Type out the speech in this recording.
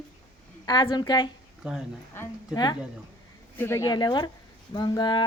अजून काय? काय नाही, तिथं गेल्यावर. तिथं गेल्यावर मग.